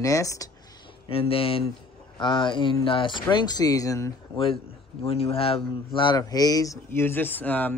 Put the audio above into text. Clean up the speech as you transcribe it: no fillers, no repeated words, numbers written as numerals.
Nest. And then in spring season, when you have a lot of haze, you just